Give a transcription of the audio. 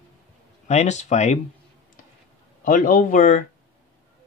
Minus 5 all over.